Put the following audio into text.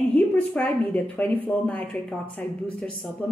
And he prescribed me the 20 Flow Nitric Oxide Booster Supplement.